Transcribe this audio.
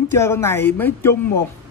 Chơi con này mới chung một.